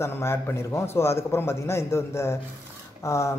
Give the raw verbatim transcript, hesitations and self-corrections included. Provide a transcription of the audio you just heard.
நம்ம ஆட் பண்ணியிருக்கோம். ஸோ அதுக்கப்புறம் பார்த்திங்கன்னா இந்த இந்த.